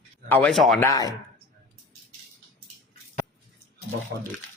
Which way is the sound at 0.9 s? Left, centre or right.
Centre.